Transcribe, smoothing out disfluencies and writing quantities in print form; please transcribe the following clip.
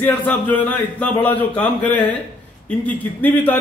साहब जो है ना इतना बड़ा जो काम करे हैं, इनकी कितनी भी तारीफ।